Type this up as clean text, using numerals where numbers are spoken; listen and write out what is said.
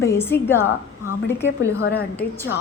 బేసిక్గా మామిడికాయ పులిహోర అంటే